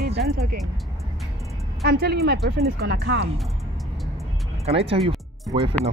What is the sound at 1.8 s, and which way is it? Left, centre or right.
Speech, right.